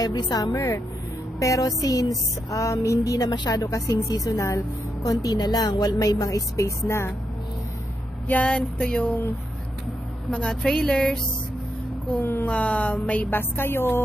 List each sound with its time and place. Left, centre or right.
0.0 s a woman's voice: left
1.4 s speech: left
6.9 s a woman's voice: left
8.3 s speech: left
10.3 s speech: centre
12.2 s a woman's voice: left
12.4 s a sound: centre
13.3 s a woman's voice: left